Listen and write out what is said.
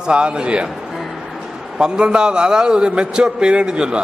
சாதனை செய்யணும். 12வது, அதாவது ஒரு மெச்சூர் பீரியட்னு சொல்லுவாங்க.